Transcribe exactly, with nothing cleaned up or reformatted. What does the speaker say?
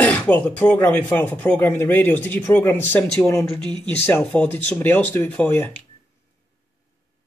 Well, the programming file for programming the radios. Did you program the seventy-one hundred yourself, or did somebody else do it for you?